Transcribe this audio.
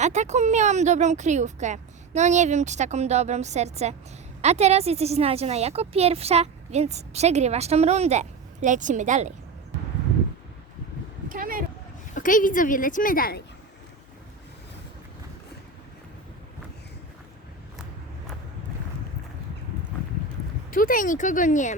A taką miałam dobrą kryjówkę. No nie wiem, czy taką dobrą serce. A teraz jesteś znaleziona jako pierwsza, więc przegrywasz tą rundę. Lecimy dalej. Okej, widzowie, lecimy dalej. Tutaj nikogo nie